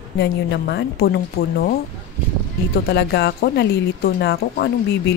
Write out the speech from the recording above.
Tingnan nyo naman, punong-puno. Dito talaga ako, nalilito na ako kung anong bibili.